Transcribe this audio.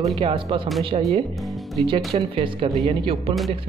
के आसपास हमेशा ये रिजेक्शन फेस कर रही है, यानी कि ऊपर में देख।